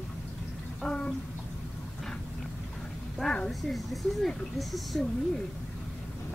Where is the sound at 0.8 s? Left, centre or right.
Centre.